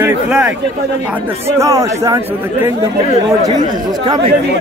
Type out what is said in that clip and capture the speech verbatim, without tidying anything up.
Flag. And the star stands for the kingdom of the Lord Jesus is coming.